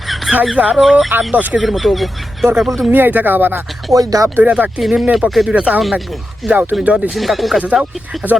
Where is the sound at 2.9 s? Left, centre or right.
Right.